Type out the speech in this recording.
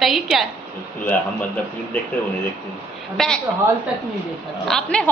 बताइए क्या है? बिल्कुल, हम मतलब फिल्म देखते हैं, वो नहीं देखते। तो हॉल तक नहीं देखा। आपने।